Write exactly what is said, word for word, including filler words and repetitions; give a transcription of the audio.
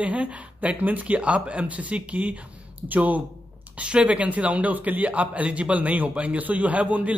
हैं, that means कि आप एमसीसी की जो stray vacancy round है उसके लिए आप एलिजिबल नहीं हो पाएंगे। So you have only.